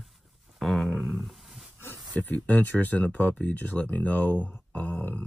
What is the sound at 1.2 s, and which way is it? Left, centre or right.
Roaring cats, centre.